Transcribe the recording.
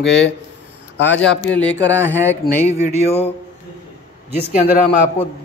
आज आपके लिए लेकर आए हैं एक नई वीडियो जिसके अंदर हम आपको।